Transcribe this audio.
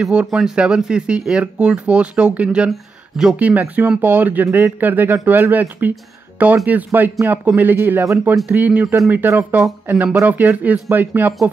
164.7 cc air cooled 4 stroke engine जो कि maximum power generate कर देगा 12 HP। Torque इस बाइक में आपको मिलेगी 11.3 newton metre of torque and number of gears इस बाइक में आपको।